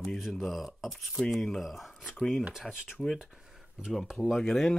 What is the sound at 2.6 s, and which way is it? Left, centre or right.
Speech, centre.